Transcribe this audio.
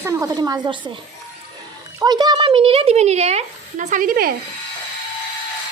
কতটি মাছ ধরছে। ওইটা আমার মিনিরে দিবে নি রে, না ছাড়ি দিবে?